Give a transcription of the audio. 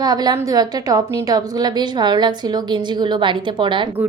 ভাবলাম দু একটা টপ নিই, টপসগুলো বেশ ভালো লাগছিল, গেঞ্জিগুলো বাড়িতে পরার। গুড।